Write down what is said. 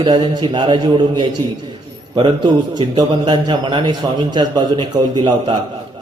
राजांची नाराजी ओढून घ्यायची, परंतु चिंतोपंतांच्या मनाने स्वामींच्याच बाजूने कौल दिला होता.